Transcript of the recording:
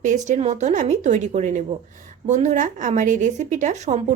পেস্টের মতন আমি তৈরি করে নেব। বন্ধুরা, আমার এই রেসিপিটা সম্পূর্ণ।